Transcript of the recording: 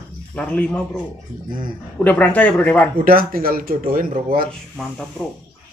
Lar 5 bro. Udah beranca ya Bro Dewan? Udah, tinggal jodohin Bro Kuat. Mantap bro.